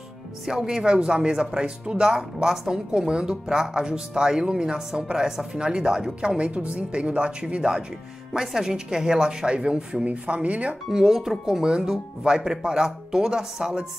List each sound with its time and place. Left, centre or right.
0.5 s speech: centre
10.0 s speech: right
10.9 s speech: centre